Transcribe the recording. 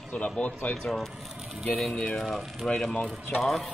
So that both sides are getting the right amount of char.